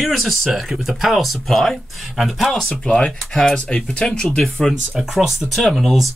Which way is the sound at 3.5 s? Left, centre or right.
Centre.